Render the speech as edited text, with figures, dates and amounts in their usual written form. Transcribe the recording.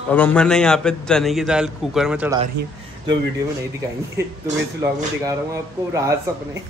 और मम्मा ने यहाँ पे चने की दाल कुकर में चढ़ा रही है, जो वीडियो में नहीं दिखाएंगे, तो मैं इस व्लॉग में दिखा रहा हूँ आपको राज अपने।